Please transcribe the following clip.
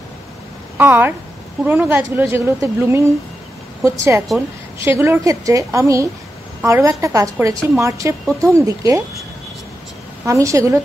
আর পুরনো গাছগুলো যেগুলোতে ব্লুমিং হচ্ছে এখন, সেগুলোর ক্ষেত্রে আমি আরও একটা কাজ করেছি। মার্চের প্রথম দিকে আমি সেগুলো